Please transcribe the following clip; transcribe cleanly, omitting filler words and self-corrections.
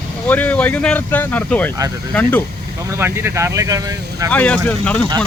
ഒരു വൈകുന്നേരത്തെ നടത്തുപോയി കണ്ടു. നമ്മൾ വണ്ടിന്റെ കാറിലേക്കാണ്. യെസ്, നടന്നു.